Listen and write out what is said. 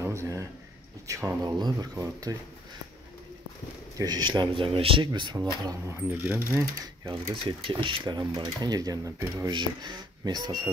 Yana ikki xonadonli bir qavatli kirish ishlarimizdan eshik. Bismillahirrohmanirrohim deb kiramiz. Yozgi setka eshiklar ham bor ekan. Kirgandan прихожий место.